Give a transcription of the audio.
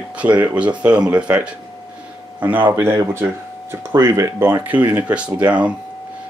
Clear it was a thermal effect, and now I've been able to prove it by cooling the crystal down.